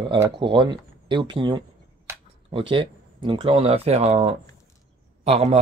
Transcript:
À la couronne et au pignon. Ok, donc là on a affaire à un Arrma